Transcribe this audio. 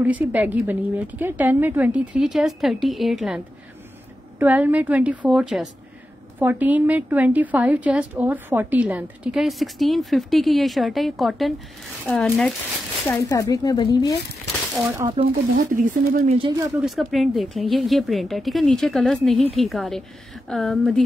थोड़ी सी बैगी बनी हुई है, ठीक है। 10 में 23 चेस्ट, 38 लेंथ, 12 में 24 चेस्ट, 14 में 25 चेस्ट और 40 लेंथ, ठीक है। ये 1650 की ये शर्ट है, ये cotton net style fabric में बनी हुई है और आप लोगों को बहुत रीजनेबल मिल जाएगी। आप लोग इसका प्रिंट देख लें, ये प्रिंट है, ठीक है। नीचे कलर्स नहीं ठीक आ रहे।